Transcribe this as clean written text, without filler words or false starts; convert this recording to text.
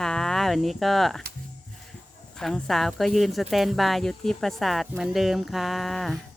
ค่ะวันนี้ก็ สองสาวก็ยืน standby อยู่ที่ปราสาทเหมือนเดิมค่ะ